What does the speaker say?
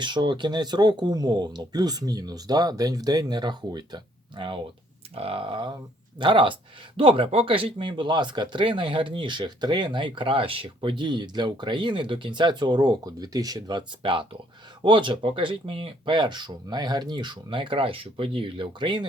Що кінець року умовно, плюс-мінус, да? День в день не рахуйте. От. Гаразд. Добре, покажіть мені, будь ласка, три найгарніших, три найкращих події для України до кінця цього року, 2025-го. Отже, покажіть мені першу, найгарнішу, найкращу подію для України.